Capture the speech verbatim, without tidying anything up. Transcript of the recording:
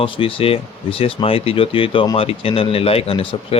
વિશે વિશેષ માહિતી જોતી હોય તો અમારી ચેનલને લાઇક અને સબસ્ક્રાઈબ.